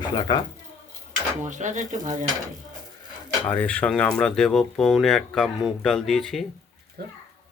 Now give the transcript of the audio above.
মশলাটা। মশলাটা একটু ভাজা হবে। আর এর সঙ্গে আমরা দেব 0.75 কাপ মুগ ডাল দিয়েছি। তো।